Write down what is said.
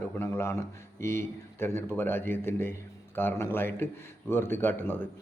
ആരോപണങ്ങളാണ് ഈ തെരഞ്ഞെടുപ്പ് പരാജയത്തിന്റെ കാരണങ്ങളായിട്ട് ഉയർത്തിക്കാട്ടുന്നത്.